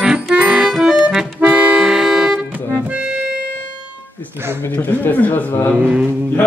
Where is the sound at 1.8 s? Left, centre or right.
Centre.